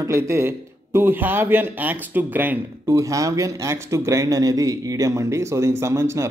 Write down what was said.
అట్లయితే to have an axe to grind, to have an axe to grind అనేది ఈడియం అండి. So దీనికి సంబంధించిన